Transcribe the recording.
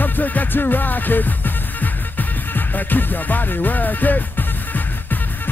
Come to get you rocking. Keep your body working.